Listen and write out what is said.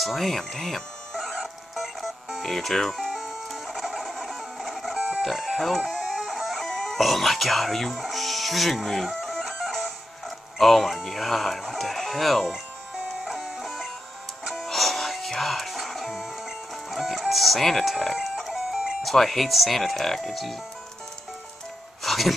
Slam, damn. Pikachu. What the hell? Oh my god, are you shitting me? Oh my god, what the hell? Oh my god, fucking Sand Attack. That's why I hate Sand Attack. It's just fucking.